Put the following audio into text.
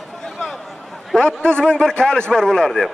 30 ming bir kalish bor bular deb.